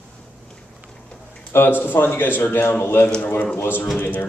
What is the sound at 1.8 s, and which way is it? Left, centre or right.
Speech, left.